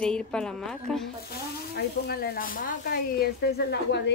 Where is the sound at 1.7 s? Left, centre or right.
Left.